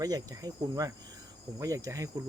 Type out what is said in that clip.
ก็อยากจะให้คุณว่า ผมก็อยากจะให้คุณ